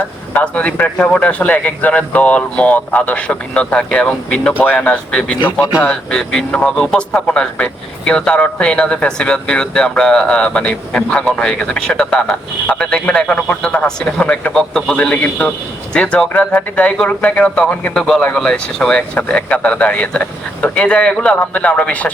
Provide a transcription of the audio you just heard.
রাজনৈতিক প্রেক্ষাপটে আসলে এক একজনের দল, মত, আদর্শ ভিন্ন থাকে এবং ভিন্ন বয়ান আসবে, ভিন্ন কথা আসবে, ভিন্নভাবে উপস্থাপন আসবে, কিন্তু তার অর্থ এই না যে ফ্যাসিবাদ বিরুদ্ধে আমরা মানে ভাঙন হয়ে গেছে, বিষয়টা তা না। আপনি দেখবেন এখনো পর্যন্ত হাসিনা কোনো একটা বক্তব্য দিলে কিন্তু যে ঝগড়াঝাটি যাই করুক না কেন তখন কিন্তু গলা গলা এসে সবাই একসাথে এক কাতারে দাঁড়িয়ে যায়। তো এই জায়গাগুলো আলহামদুলিল্লাহ আমরা বিশ্বাস।